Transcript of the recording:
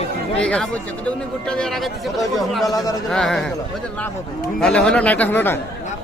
ঠিক আছে। হ্যাঁ হ্যাঁ হ্যাঁ। তাহলে হলো না, এটা হলো না।